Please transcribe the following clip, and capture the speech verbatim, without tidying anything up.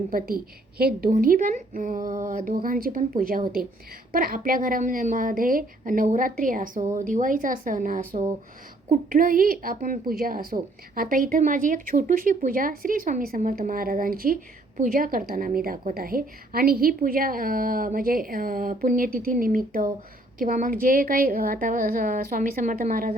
गणपती हे दोन्ही पण दोघांची पण पूजा होते. पण आपल्या घरामध्ये नवरात्री असो, दिवाळीचा सण असो, कुठलंही आपण पूजा असो, आता इथं माझी एक छोटीशी पूजा श्री स्वामी समर्थ महाराजांची पूजा करताना मी दाखवत आहे. आणि ही पूजा म्हणजे पुण्यतिथीनिमित्त किंवा मग जे काही आता स्वामी समर्थ महाराज.